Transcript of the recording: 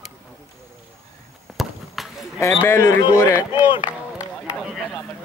È bello il rigore.